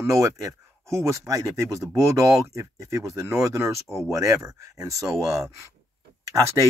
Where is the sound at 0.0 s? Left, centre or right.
Right.